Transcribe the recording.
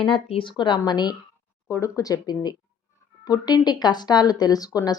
తీసుకురమ్మని కొడుక్కు చెప్పింది. పుట్టింటి కష్టాలు తెలుసుకున్న.